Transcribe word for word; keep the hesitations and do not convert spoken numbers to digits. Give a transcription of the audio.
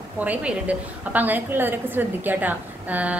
കുറേ പേരുണ്ട്. അപ്പം അങ്ങനെയൊക്കെ ഉള്ളവരൊക്കെ ശ്രദ്ധിക്കാട്ടാ.